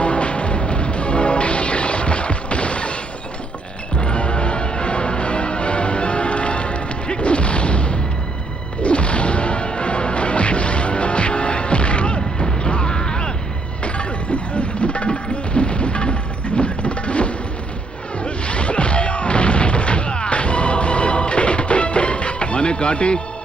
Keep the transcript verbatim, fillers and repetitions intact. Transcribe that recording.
മനെ കാട്ടി.